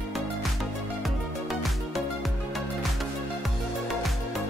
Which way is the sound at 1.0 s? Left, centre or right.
Centre.